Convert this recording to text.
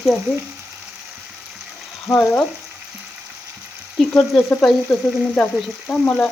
आहे हळद. तिखट जसं पाहिजे तसं तुम्ही टाकू शकता. मला.